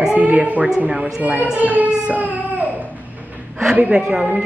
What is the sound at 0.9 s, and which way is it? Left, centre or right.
Speech, centre.